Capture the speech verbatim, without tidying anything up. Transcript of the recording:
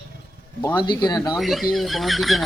বাঁ দিকে না ডান দিকে, বাঁ দিকে না।